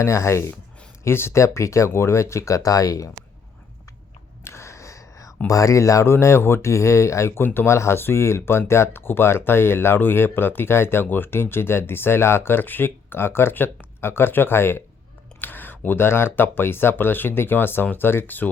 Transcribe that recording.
आहे. हीच त्या फिक्या गोडव्याची कथा आहे. भारी लाडू नये होटी हे ऐकून तुम्हाला हसू येईल, पण त्यात खूप अर्थ आहे. लाडू हे प्रतीक आहे त्या गोष्टींचे ज्या दिसायला आकर्षक आहेत. उदाहरणार्थ पैसा, प्रसिद्धी किंवा सांसारिक सुख.